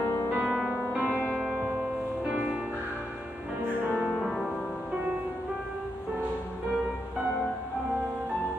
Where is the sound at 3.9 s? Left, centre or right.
Centre.